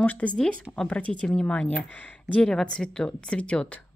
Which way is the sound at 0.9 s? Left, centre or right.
Left.